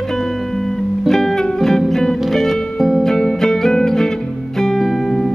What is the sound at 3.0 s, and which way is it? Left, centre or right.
Music, centre.